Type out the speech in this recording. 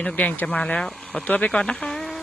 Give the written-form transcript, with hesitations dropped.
นกแดงจะมาแล้ว ขอตัวไปก่อนนะคะ